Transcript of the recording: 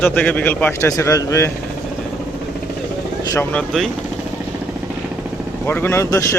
থেকে বিকেল 5টায় ছেড়ে আসবে সম্রাট 2 বরগুনার উদ্দেশ্যে।